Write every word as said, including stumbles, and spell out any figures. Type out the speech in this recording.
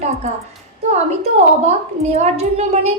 টাকা। তো আমি তো অবাক নেওয়ার জন্য মানে।